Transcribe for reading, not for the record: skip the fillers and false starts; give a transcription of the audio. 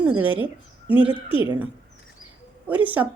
വരെ നിരത്തിയിടണം. ഒരു.